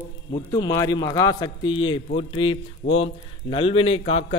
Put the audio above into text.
முத்துமாரி மகாசக்தியே போற்றி. ஓம் நல்வினை காக்க.